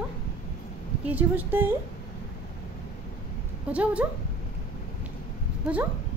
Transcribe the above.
कीजिए बजता है, बजाओ बजाओ बजाओ।